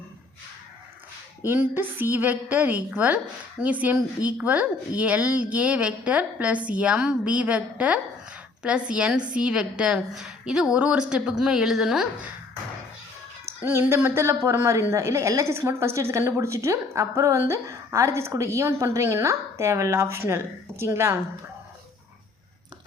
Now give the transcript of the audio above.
Into C vector equal, இங்கே same, equal LA vector plus MB vector plus NC vector. இது ஒரு ஒரு ஸ்டெப்புக்குமே எழுதணும். நீங்கள் இந்த மெத்தடில் போகிற மாதிரி இருந்தால், இல்லை எல்ஹெச்எஸ் மட்டும் ஃபஸ்ட் எடுத்து கண்டுபிடிச்சிட்டு அப்புறம் வந்து ஆர்ஹெச்எஸ் கூட ஈவன் பண்ணுறீங்கன்னா தேவையில்ல, ஆப்ஷனல். ஓகேங்களா?